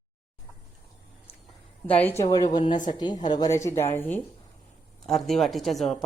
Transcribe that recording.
डाळीचे वडे बनवण्यासाठी हरभऱ्याची डाळ ही अर्धी वाटीच्या जवळपास.